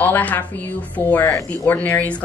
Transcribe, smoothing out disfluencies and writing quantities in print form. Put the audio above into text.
All I have for you for The Ordinary's.